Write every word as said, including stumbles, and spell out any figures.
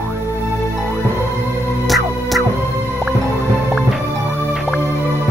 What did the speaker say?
(no speech)